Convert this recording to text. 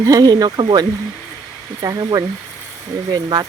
ให้นกข้างบน จากข้างบนบริเวณวัด